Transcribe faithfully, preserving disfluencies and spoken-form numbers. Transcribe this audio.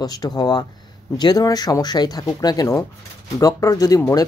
কষ্ট হওয়া, যে ধরনের সমস্যাই থাকুক না কেন, ডক্টর যদি মনে